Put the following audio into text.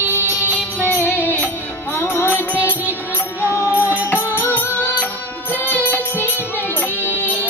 मैं और तेरी राधा जैसी नहीं।